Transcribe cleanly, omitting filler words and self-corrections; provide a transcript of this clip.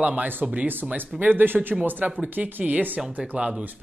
Falar mais sobre isso, mas primeiro deixa eu te mostrar por que que esse é um teclado